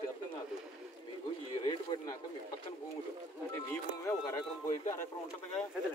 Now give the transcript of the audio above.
అర్థం కాదు మీకు. ఈ రేటు పడినాక మీ పక్కన భూములు అంటే నీ భూమే ఒక అరెకరం పోయితే అరెకరం ఉంటుందిగా.